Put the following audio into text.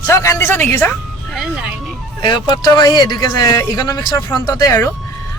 চাওঁ, কান্দিছ নেকি? চাওঁ। নাই। প্ৰথম আহি এডুকেশ্যন ইকনমিক্সৰ ফ্ৰণ্টতে আৰু।